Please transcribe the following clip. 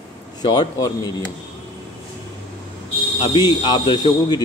Short और medium. अभी आप दर्शकों की।